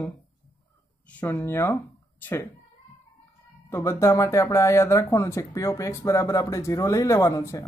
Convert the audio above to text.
શૂન્ય છે. તો બધા માટે આપણે આ યાદ રાખવાનું છે કે પી ઓફ એક્સ બરાબર આપણે ઝીરો લઈ લેવાનું છે.